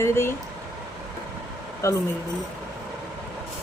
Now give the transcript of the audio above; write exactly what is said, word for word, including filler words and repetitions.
દઈએ, તલ ઉમેરી દઈએ.